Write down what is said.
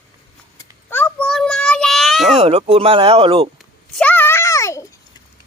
รถปูนมาแล้ว เออรถปูนมาแล้วเหรอลูก ใช่